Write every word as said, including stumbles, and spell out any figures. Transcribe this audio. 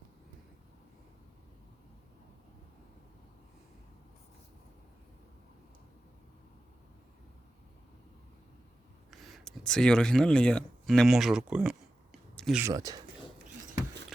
Цей оригінальний я не можу рукою і зжати.